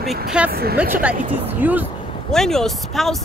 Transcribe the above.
Be careful. Make sure that it is used when your spouse